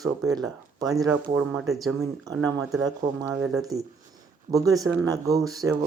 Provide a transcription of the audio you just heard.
પહેલા પાંજરાપોળ માટે જમીન અનામત રાખવામાં આવેલ હતી. બગસરાના ગૌ સેવક.